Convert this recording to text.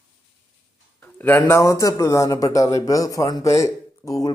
രണ്ടാമത്തെ പ്രധാനപ്പെട്ട അറിയിപ്പ്, ഫോൺ പേ, ഗൂഗിൾ.